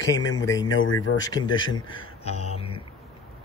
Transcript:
Came in with a no reverse condition.